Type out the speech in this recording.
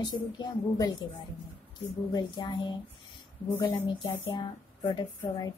शुरू किया गूगल के बारे में कि गूगल क्या है, गूगल हमें क्या क्या प्रोडक्ट प्रोवाइड।